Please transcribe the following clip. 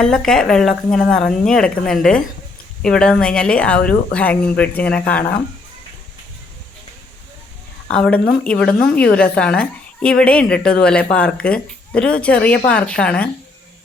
നല്ലൊക്കെ വെള്ളമൊക്കെ ഇങ്ങനെ നിറഞ്ഞ് കിടക്കുന്നുണ്ട്. ഇവിടെ നിന്ന് കഴിഞ്ഞാൽ ആ ഒരു ഹാങ്ങിങ് ബ്രിഡ്ജ് ഇങ്ങനെ കാണാം. അവിടുന്നും ഇവിടുന്നും വ്യൂ രസമാണ്. ഇവിടെ ഉണ്ട് കേട്ടോ ഇതുപോലെ പാർക്ക്. ഇതൊരു ചെറിയ പാർക്കാണ്.